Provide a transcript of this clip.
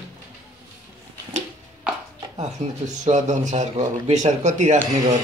आफ्नो त्यो स्वाद अनुसारको अब बेसार कति राख्ने।